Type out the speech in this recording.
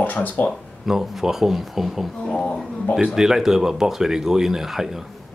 For transport? No, for home. Oh, box. They like to have a box where they go in and hide.